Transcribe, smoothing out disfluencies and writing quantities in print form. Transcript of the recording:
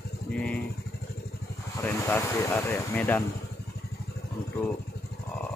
Ini orientasi area medan untuk.